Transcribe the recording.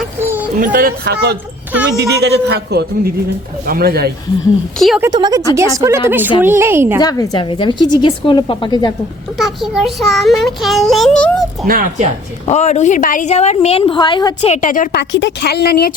তুমি তাহলে থাকো, তুমি দিদির কাছে থাকো, তুমি দিদির কাছে থাকো, আমরা যাই। কি ওকে তোমাকে জিজ্ঞেস করলো, তুমি শুনলেই না। যাবে যাবে যাবে। কি জিজ্ঞেস করলো পাপাকে? যাবো। পাখিগুলো সব আমার খেলনা নিয়ে নিতে। না, আছে আছে। ও রুহির বাড়ি যাওয়ার মেন ভয় হচ্ছে এটা যে ওর পাখিতে খেলনা নিয়ে।